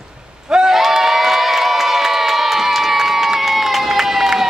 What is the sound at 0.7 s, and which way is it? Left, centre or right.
Crowd, centre.